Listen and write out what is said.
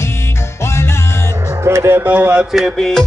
Kede ma wa fi mi.